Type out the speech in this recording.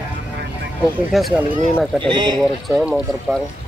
Oke guys, kali ini naga dari Purworejo mau terbang.